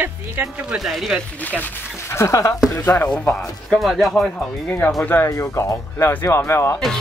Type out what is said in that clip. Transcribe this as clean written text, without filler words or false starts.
紙巾根本就係呢個紙巾。你真係好煩。今日一開頭已經有好多嘢要講。你頭先話咩話？